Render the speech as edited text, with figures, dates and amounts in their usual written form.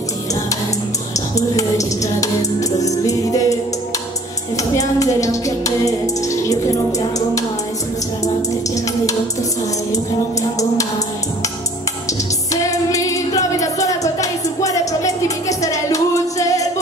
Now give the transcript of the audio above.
Tira vento, la polvere entra dentro, ride e fa piangere anche a me. Io che non piango mai, sono stanotte piena di lotta, sai, io che non piango mai. Se mi trovi da sola con te sul cuore, promettimi che sarai luce.